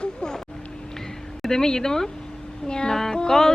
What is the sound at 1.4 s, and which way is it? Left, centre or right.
Speech, centre.